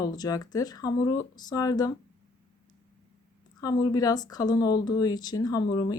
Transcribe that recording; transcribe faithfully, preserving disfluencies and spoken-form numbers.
Olacaktır. Hamuru sardım. Hamur biraz kalın olduğu için hamurumu